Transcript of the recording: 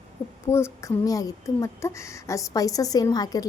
ಉಪ್ಪು ಕಮ್ಮಿ ಆಗಿತ್ತು ಮತ್ತು ಸ್ಪೈಸಸ್ ಏನು ಹಾಕಿರಲಿಲ್ಲ.